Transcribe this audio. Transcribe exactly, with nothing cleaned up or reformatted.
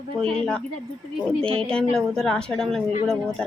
పోయిల్లా? పోతే ఏ టైంలో పోతారు? ఆషాఢంలో మీరు కూడా పోతారా?